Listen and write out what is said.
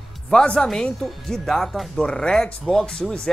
Vazamento de data do Xbox Series